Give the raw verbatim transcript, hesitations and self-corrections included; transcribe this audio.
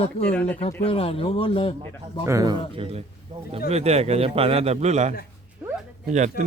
Le ka kwera yo bo le ba. W တဲ့ကရပါနာ W လားရ။